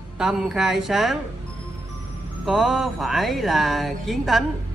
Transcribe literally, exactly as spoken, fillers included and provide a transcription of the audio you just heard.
Tâm khai sáng có phải là kiến tánh?